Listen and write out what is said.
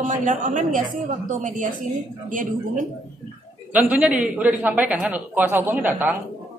Pemanggilan online nggak sih waktu mediasi ini dia dihubungin? Tentunya udah disampaikan kan, kuasa hukumnya datang.